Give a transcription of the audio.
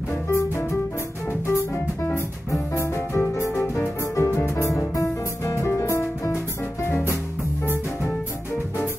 (no speech)